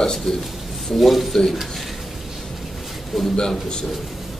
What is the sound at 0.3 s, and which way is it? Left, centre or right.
A man's voice, centre.